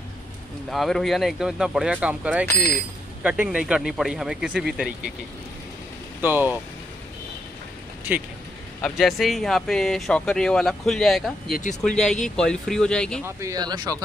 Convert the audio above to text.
आमिर भैया ने एकदम इतना बढ़िया काम करा है कि कटिंग नहीं करनी पड़ी हमें किसी भी तरीके की। तो ठीक है, अब जैसे ही यहाँ पे शॉकर ये वाला खुल जाएगा, ये चीज़ खुल जाएगी, कॉइल फ्री हो जाएगी। यहाँ पे ये वाला शॉकर।